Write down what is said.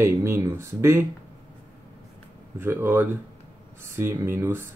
מינוס B ועוד C מינוס.